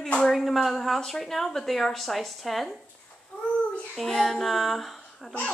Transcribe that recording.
Be wearing them out of the house right now, but they are size 10. And I don't